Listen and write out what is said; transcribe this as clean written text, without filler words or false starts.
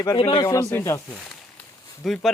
এবারে এবার প্রিন্টটা কেমন আছে? সেম প্রিন্ট আছে। দুই পার।